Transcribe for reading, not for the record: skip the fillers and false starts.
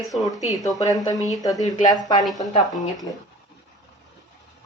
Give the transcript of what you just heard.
सोडती तोपर्यंत मी इथं 1.5 ग्लास पाणी पण तापून घेतले.